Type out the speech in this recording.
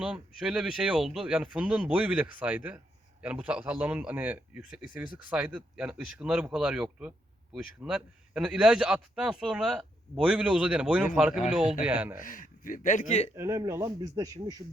Şöyle bir şey oldu. Yani fındığın boyu bile kısaydı. Yani bu tarlanın hani yükseklik seviyesi kısaydı. Yani ışkınları bu kadar yoktu. Bu ışkınlar. Yani ilacı attıktan sonra boyu bile uzadı yani. Boyunun farkı bile oldu yani. Belki Önemli olan bizde şimdi şu.